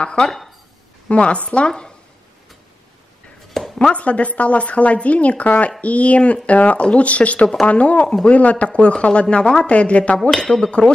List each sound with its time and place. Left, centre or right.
0.0 s speech: left
1.7 s speech: left
3.6 s a sound: centre
3.9 s speech: left
6.8 s speech: left
7.1 s speech: left
10.3 s speech: left